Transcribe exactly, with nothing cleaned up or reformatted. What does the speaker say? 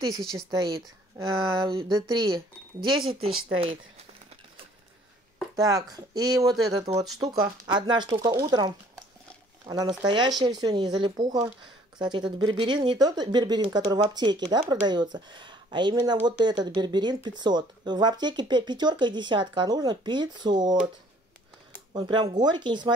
Тысячи стоит. Дэ три десять тысяч стоит. Так, и вот эта вот штука. Одна штука утром. Она настоящая, все, не залипуха. Кстати, этот берберин не тот берберин, который в аптеке, да, продается, а именно вот этот берберин пятьсот. В аптеке пятерка и десятка, а нужно пятьсот. Он прям горький, несмотря.